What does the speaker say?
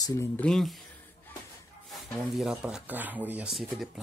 Cilindrinho. Vamos virar para cá, ureia seca de planta.